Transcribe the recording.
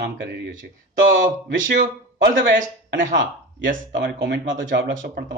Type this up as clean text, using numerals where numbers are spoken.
કામ કરી રહ્યું છે. તો wish you all the best. અને હા, યસ, તમારી કોમેન્ટમાં તો જવાબ લખશો, પણ.